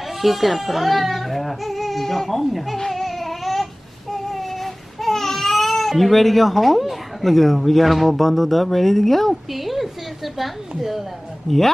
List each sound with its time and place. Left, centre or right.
0.2 s speech: centre
2.8 s baby cry: centre
10.8 s speech: centre